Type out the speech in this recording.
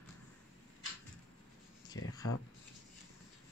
โอเคครับ